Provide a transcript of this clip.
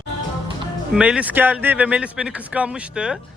Melis geldi ve Melis beni kıskanmıştı.